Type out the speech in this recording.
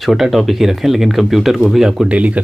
छोटा टॉपिक ही रखें, लेकिन कंप्यूटर को भी आपको डेली।